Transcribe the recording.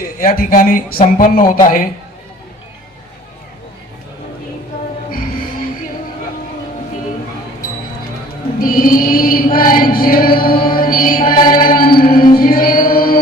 या ठिकाणी संपन्न होत आहे. दीपज्योति परं.